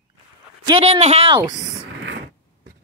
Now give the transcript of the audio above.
Get in the house!